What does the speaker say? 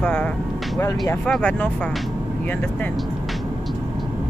Far. Well, we are far, but not far. You understand?